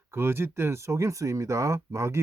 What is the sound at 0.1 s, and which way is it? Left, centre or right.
Speech, right.